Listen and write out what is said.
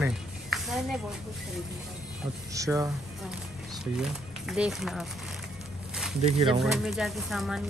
मैंने बहुत कुछ खरीदा। अच्छा सही है, देखना आप। देख ही रहा हूँ घर में जाके सामान।